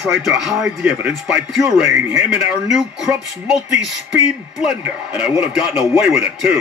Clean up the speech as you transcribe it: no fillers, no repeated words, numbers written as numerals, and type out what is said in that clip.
Tried to hide the evidence by pureeing him in our new Krups multi-speed blender. And I would have gotten away with it, too.